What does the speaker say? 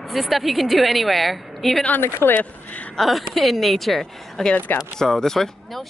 This is stuff you can do anywhere, even on the cliff in nature. Okay, let's go. So this way? No.